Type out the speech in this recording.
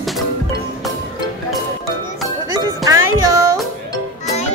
This is Ayo.